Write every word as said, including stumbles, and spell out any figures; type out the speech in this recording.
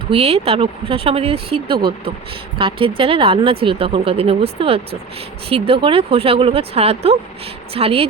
ধুয়ে তারপর খোসা সমেত সিদ্ধ করতো। কাঠের জালে রান্না ছিল তখনকার দিনে, বুঝতে পারছো? সিদ্ধ করে খোসাগুলোকে ছাড়াতো, ছাড়িয়ে।